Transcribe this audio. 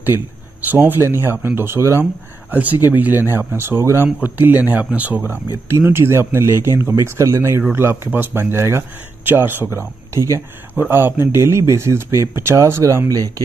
तिल। सौंफ लेनी है आपने 200 ग्राम, अलसी के बीज लेने हैं आपने 100 ग्राम और तिल लेने हैं आपने 100 ग्राम। ये तीनों चीज़ें आपने लेके इनको मिक्स कर लेना। ये टोटल आपके पास बन जाएगा 400 ग्राम, ठीक है। और आपने डेली बेसिस पे 50 ग्राम लेके।